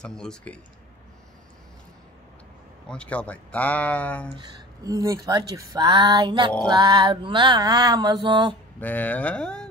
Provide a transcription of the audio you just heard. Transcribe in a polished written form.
Essa música aí? Onde que ela vai estar? No Spotify, na Claro, na Amazon. É.